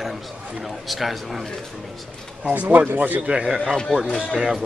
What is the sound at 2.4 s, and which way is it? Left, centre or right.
Speech, right.